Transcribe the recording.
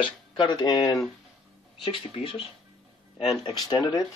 Cut it in 60 pieces and extended it.